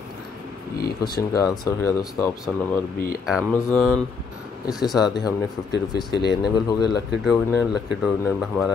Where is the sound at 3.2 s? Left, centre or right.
Centre.